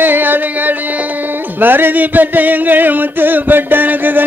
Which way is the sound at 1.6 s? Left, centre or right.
Right.